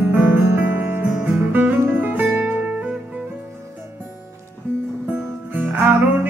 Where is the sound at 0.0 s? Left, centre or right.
Right.